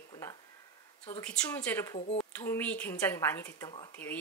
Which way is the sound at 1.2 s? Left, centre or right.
Centre.